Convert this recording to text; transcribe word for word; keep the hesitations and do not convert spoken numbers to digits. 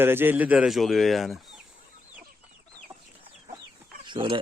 Derece elli derece oluyor yani. Şöyle.